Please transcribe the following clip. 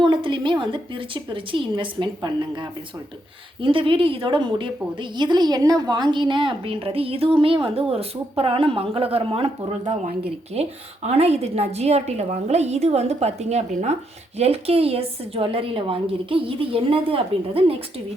ஒன்றுத்துலேயுமே வந்து பிரித்து பிரித்து இன்வெஸ்ட்மெண்ட் பண்ணுங்க அப்படின்னு சொல்லிட்டு இந்த வீடியோ இதோட முடிய போகுது. இதில் என்ன வாங்கினேன் அப்படின்றது, இதுவுமே வந்து ஒரு சூப்பரான மங்களகரமான பொருள் தான் வாங்கியிருக்கேன். ஆனால் இது நான் ஜிஆர்டியில் வாங்கலை. இது வந்து பார்த்திங்க அப்படின்னா எல்கேஎஸ் ஜுவல்லரியில் வாங்கியிருக்கேன். இது என்னது அப்படின்றது நெக்ஸ்ட் வீடியோ.